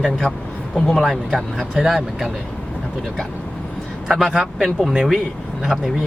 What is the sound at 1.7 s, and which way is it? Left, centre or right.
Speech, centre.